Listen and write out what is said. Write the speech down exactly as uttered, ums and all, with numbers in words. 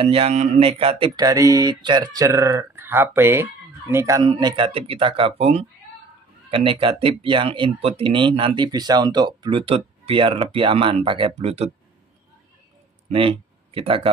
Dan yang negatif dari charger H P ini kan negatif, kita gabung ke negatif yang input ini, nanti bisa untuk Bluetooth biar lebih aman pakai Bluetooth. Nih kita gabung.